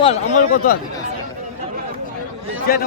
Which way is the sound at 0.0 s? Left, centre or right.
Centre.